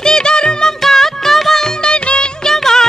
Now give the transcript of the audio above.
தர்மம் காக்க வந்த நெஞ்சம்.